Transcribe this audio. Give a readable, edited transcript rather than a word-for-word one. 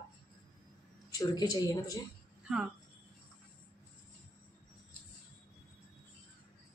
चुरकी चाहिए ना तुझे? हाँ।